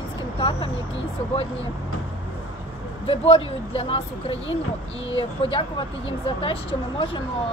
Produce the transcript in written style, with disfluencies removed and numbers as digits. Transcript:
Татам, які сьогодні виборюють для нас Україну, і подякувати їм за те, що ми можемо.